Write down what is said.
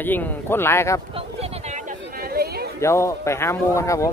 ยิ่งคนหลายครับ เดี๋ยวไปหาหมู่กันครับผม